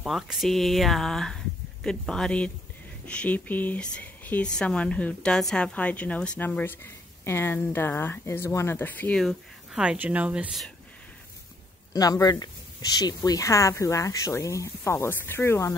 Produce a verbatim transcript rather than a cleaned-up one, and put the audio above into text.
Boxy, uh, good-bodied sheep. He's, he's someone who does have high Genovis numbers and uh, is one of the few high Genovis numbered sheep we have who actually follows through on the